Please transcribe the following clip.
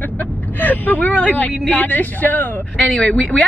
But we were like, we need this show. Anyway, we